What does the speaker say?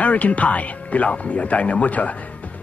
American Pie. Glaub mir, deine Mutter.